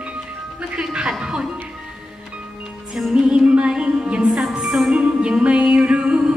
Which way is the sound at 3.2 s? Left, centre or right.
Right.